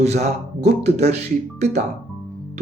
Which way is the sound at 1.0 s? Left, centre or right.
Right.